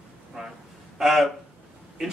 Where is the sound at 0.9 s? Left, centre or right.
Centre.